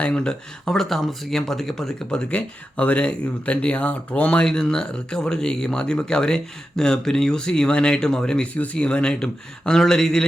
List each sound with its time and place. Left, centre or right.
0.0 s speech: left
0.7 s speech: centre
2.0 s speech: left